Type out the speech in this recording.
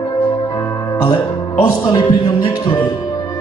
Ale ostali pri ňom niektorí.